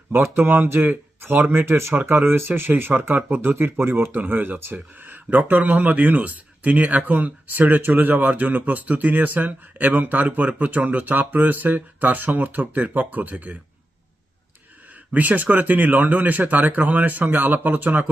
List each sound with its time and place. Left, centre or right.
0.1 s speech: right
15.1 s speech: right